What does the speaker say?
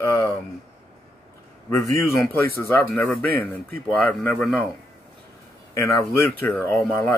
Reviews on places I've never been and people I've never known. And I've lived here all my life.